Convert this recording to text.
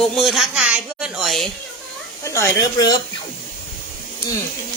กมือทักทายเพื่อนอ๋อย เพื่อนอ๋อยเริบเริบ